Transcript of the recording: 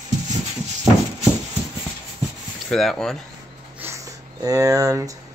For that one. And